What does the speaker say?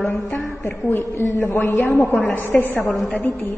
Volontà, per cui lo vogliamo con la stessa volontà di Dio.